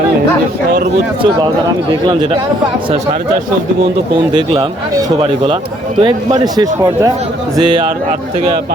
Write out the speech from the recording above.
যে সর্বোচ্চ বাজার আমি দেখলাম যেটা 450 অব্দি পর্যন্ত ফোন দেখলাম সুপারিগুলা। তো একবারে শেষ পর্যায়ে যে আর 8 থেকে।